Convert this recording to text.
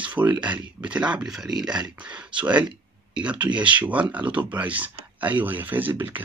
For الأهلي، بتلعب لفريق الأهلي. سؤال إجابته yes، she won a lot of prizes. أيوه، هي فازت بالكثير.